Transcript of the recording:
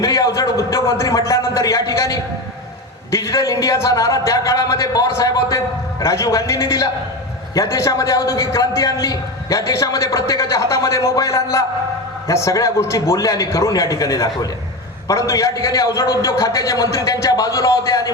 केंद्रीय अवजड उद्योग मंत्री म्हटल्यानंतर या ठिकाणी डिजिटल इंडियाचा नारा त्या काळामध्ये पवार साहेब होते, राजीव गांधींनी दिला. या देशामध्ये औद्योगिक क्रांती आणली, या देशामध्ये प्रत्येकाच्या हातामध्ये मोबाईल आणला. या सगळ्या गोष्टी बोलल्या आणि करून या ठिकाणी दाखवल्या. परंतु या ठिकाणी अवजड उद्योग खात्याचे मंत्री त्यांच्या बाजूला होते आणि.